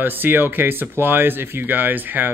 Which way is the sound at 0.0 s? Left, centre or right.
Right.